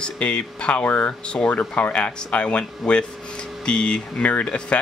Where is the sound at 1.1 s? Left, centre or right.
Left.